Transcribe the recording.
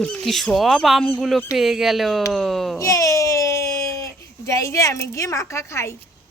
কি সব আমগুলো পেয়ে গেল। যাই যাই, আমি গিয়ে মাখা খাই।